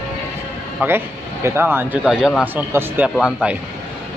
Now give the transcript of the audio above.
Oke, kita lanjut aja langsung ke setiap lantai.